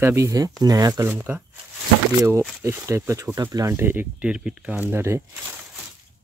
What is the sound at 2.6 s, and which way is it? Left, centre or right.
Speech, right.